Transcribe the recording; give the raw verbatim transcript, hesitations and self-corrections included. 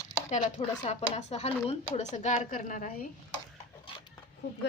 त्याला थोडंसं आपण असं हलवून थोडंसं गार करणार आहे. खूप.